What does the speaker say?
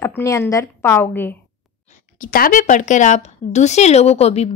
अपने अंदर पाओगे। किताबें पढ़कर आप दूसरे लोगों को भी।